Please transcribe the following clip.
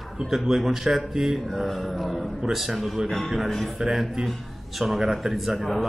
Tutti e due i concetti, pur essendo due campionati differenti, sono caratterizzati dalla